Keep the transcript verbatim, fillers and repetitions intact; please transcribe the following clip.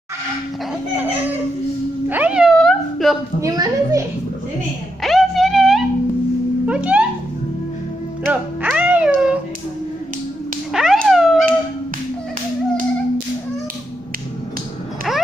Ayo. Loh, gimana sih? Sini. Ayo sini. Oke. Loh, ayo. Ayo.